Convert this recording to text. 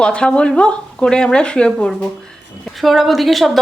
কথা বলবো করে আমরা শুয়ে পড়বো। সৌরভ ওদিকে সব।